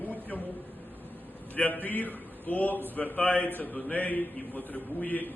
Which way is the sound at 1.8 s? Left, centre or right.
Left.